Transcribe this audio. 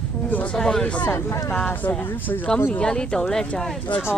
夫妻神化石，咁而家呢度呢，就係。